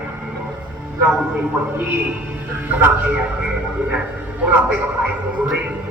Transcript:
เรามีคนที่กำลังพยายามแก่เราด้วยนะพวกเราไปกับไอซ์โอเร่